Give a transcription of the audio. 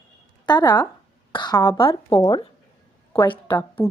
তারা খাবার পর কয়েকটা।